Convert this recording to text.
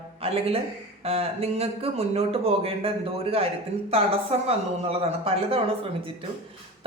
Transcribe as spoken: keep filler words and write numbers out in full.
അല്ലെങ്കിൽ നിങ്ങൾക്ക് മുന്നോട്ട് പോകേണ്ട എന്തോ ഒരു കാര്യത്തിന് തടസ്സം വന്നു എന്നുള്ളതാണ്. പലതവണ ശ്രമിച്ചിട്ടും.